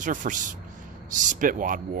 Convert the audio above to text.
Those are for Spitwad War.